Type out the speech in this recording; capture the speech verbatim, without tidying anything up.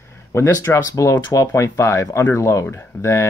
When this drops below twelve point five under load, then